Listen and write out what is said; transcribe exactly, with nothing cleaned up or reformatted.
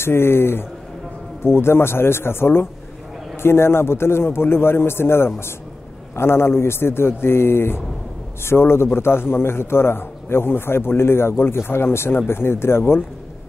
Που δεν μας αρέσει καθόλου και είναι ένα αποτέλεσμα πολύ βαρύ μες στην έδρα μας. Αν αναλογιστείτε ότι σε όλο το πρωτάθλημα μέχρι τώρα έχουμε φάει πολύ λίγα γκολ και φάγαμε σε ένα παιχνίδι τρία γκολ.